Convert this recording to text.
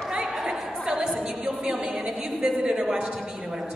Right? Okay. So listen, you'll feel me, and if you've visited or watched TV, you know what I'm